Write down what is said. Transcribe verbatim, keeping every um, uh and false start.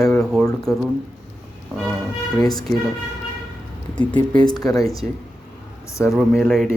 वेळ होल्ड करून प्रेस केलं की तिथे पेस्ट करायचे सर्व mail I D.